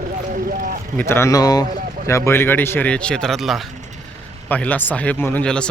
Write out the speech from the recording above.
मित्रांनो, या बैलगाडी शर्यत क्षेत्रातला पहिला साहेब म्हणून ज्याला.